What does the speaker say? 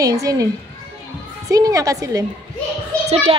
Sini. Sininya kasih lem. Sudah.